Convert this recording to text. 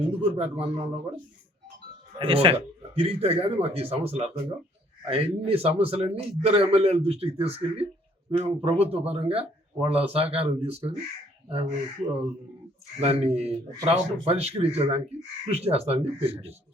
ఇందుకూరుపేట మండలంలో కూడా అదే సార్. తిరిగితే కానీ మాకు ఈ సమస్యలు అర్థం కావు. అవన్నీ సమస్యలన్నీ ఇద్దరు ఎమ్మెల్యేల దృష్టికి తీసుకెళ్ళి మేము ప్రభుత్వ పరంగా వాళ్ళ సహకారం తీసుకొని దాన్ని పరిష్కరించేదానికి కృషి చేస్తామని చెప్పి తెలియజేస్తాం.